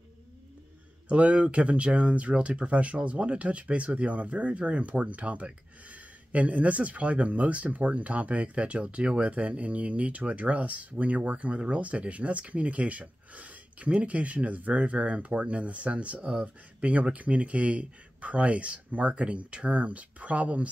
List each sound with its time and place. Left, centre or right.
1.0 s speech: right